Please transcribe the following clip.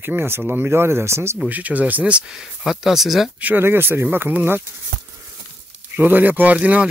Kimyasalla müdahale edersiniz. Bu işi çözersiniz. Hatta size şöyle göstereyim. Bakın bunlar Rodolia cardinal.